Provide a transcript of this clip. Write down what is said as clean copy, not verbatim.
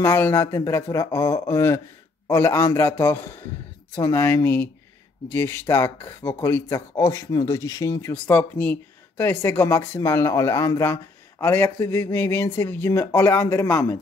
Maksymalna temperatura oleandra to co najmniej gdzieś tak w okolicach 8 do 10 stopni. To jest jego maksymalna oleandra, ale jak tu mniej więcej widzimy, oleander mamy.